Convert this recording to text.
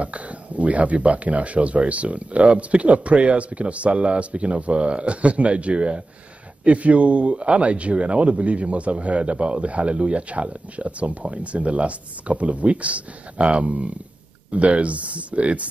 We have you back in our shows very soon. Speaking of prayer, speaking of Sallah, speaking of Nigeria, if you are Nigerian, I want to believe you must have heard about the Hallelujah Challenge at some point in the last couple of weeks. It's